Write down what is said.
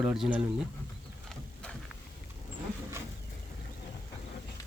Original ఉంది.